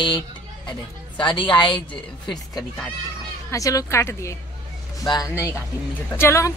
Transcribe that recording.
अरे sorry guys, फिर से कभी काट। हाँ चलो काट दिए। नहीं काटी मुझे पता। चलो हम।